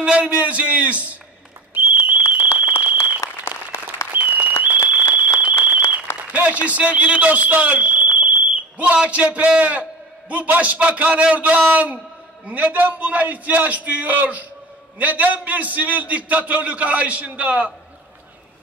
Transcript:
Vermeyeceğiz. Peki sevgili dostlar, bu AKP, bu Başbakan Erdoğan neden buna ihtiyaç duyuyor? Neden bir sivil diktatörlük arayışında?